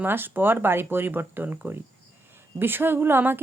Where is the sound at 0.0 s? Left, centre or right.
Right.